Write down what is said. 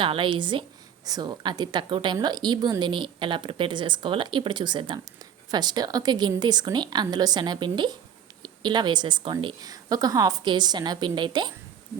చాలా easy. So అతి తక్కువ టైంలో ఈ బూందీని ఎలా ప్రిపేర్ చేసుకోవాలో ఇప్పుడు చూసేద్దాం. ఫస్ట్ ఒక గిన్నె తీసుకుని అందులో శనగపిండి ఇలా వేసేసుకోండి. ఒక హాఫ్ కేజీ శనగపిండి అయితే.